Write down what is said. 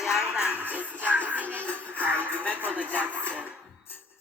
Yerden keseceğim seni, kalbime konacaksın.